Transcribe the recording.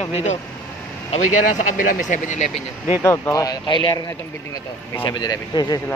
Dito. Tawid ka lang sa kabila, may 7-Eleven yun. Dito, tawid. Kailera na itong building na to. May 7-Eleven. Sige, sige.